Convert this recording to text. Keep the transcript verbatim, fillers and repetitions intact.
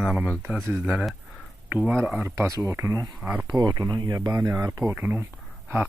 Kanalımızda sizlere duvar arpası otunun, arpa otunun, yabani arpa otunun.